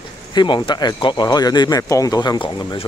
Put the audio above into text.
希望得國內可以有啲咩幫到香港咁樣。